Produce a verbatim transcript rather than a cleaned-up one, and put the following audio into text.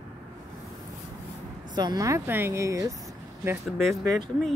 So my thing is, that's the best bed for me.